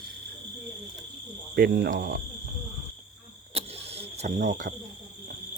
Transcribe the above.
เป็น สันนอกครับ